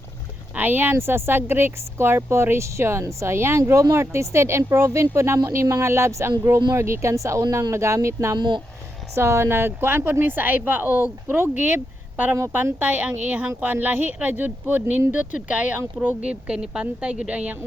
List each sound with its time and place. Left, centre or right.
0.5 s speech: right
8.4 s speech: right
9.1 s a woman's voice: right; by 17.6 s centre